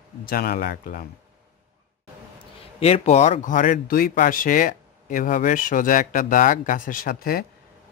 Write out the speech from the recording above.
জানালা আঁকলাম। এরপর ঘরের দুই পাশে এভাবে সোজা একটা দাগ গাছের সাথে।